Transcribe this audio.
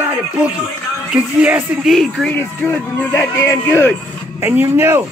Boogie. Because yes, indeed, greed is good when you're that damn good. And you know.